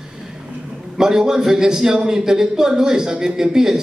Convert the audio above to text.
Mario Wainfeld decía, un intelectual no es aquel que piensa,